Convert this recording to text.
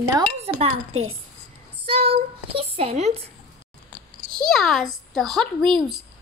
Knows about this. So he sent. He asked the Hot Wheels.